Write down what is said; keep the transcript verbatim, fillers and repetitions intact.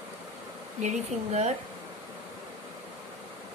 Lady finger.